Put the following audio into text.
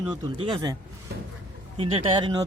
নতুন, ঠিক আছে, তিনটে টায়ারই নতুন।